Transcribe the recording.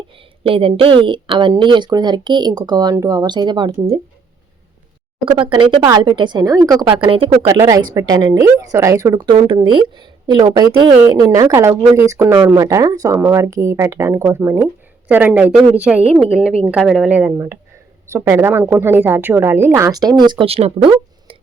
లేదంటే అవన్నీ చేసుకునేసరికి ఇంకొక 1-2 అవర్స్ అయితే పడుతుంది. ఒక పక్కనైతే పాలు పెట్టేశాను, ఇంకొక పక్కనైతే కుక్కర్లో రైస్ పెట్టానండి. సో రైస్ ఉడుకుతూ ఉంటుంది. ఈ లోపైతే నిన్న కలవ పువ్వులు తీసుకున్నాం అనమాట. సో అమ్మవారికి పెట్టడానికి కోసమని. సో రెండు అయితే విడిచాయి, మిగిలినవి ఇంకా విడవలేదనమాట. సో పెడదాం అనుకుంటున్నాను ఈసారి, చూడాలి. లాస్ట్ టైం తీసుకొచ్చినప్పుడు.